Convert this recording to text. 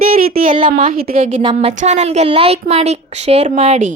ಇದೇ ರೀತಿ ಎಲ್ಲ ಮಾಹಿತಿಗಾಗಿ ನಮ್ಮ ಚಾನಲ್ಗೆ ಲೈಕ್ ಮಾಡಿ, ಶೇರ್ ಮಾಡಿ.